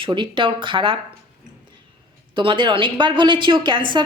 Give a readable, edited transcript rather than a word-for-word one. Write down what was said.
শরীরটা ওর খারাপ। তোমাদের অনেকবার বলেছি ও ক্যান্সার।